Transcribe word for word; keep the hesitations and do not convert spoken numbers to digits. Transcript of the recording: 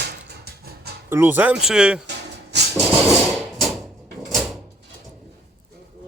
Luzem czy...